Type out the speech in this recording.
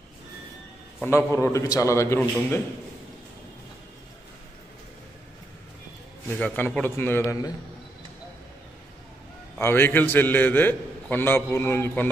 కొండాపూర్ రోడ్డుకి చాలా దగ్గర ఉంటుంది. మీకు కనపడుతుంది కదండి, ఆ వెహికల్స్ వెళ్ళేదే కొండాపూర్ నుంచి.